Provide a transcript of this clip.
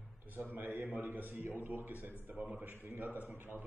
Das hat mein ehemaliger CEO durchgesetzt, da war mal bei Springer, dass man Cloud